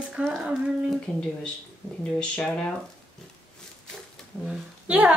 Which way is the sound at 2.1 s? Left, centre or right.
Centre.